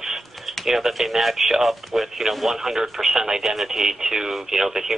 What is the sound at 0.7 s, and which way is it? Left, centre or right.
Speech, centre.